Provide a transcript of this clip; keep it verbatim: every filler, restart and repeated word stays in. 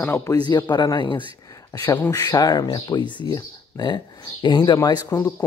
Canal Poesia Paranaense. Achava um charme a poesia, né? E ainda mais quando